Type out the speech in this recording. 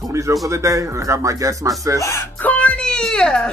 Corny joke of the day, and I got my guest, my sis. Corny!